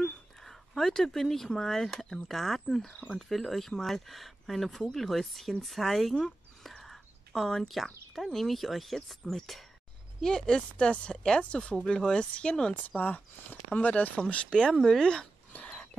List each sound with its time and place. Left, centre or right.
0.0 s speech: centre
6.1 s a sound: centre
8.1 s speech: centre
10.2 s speech: centre
12.8 s speech: left
14.3 s speech: centre
14.7 s speech: centre
15.5 s bird: left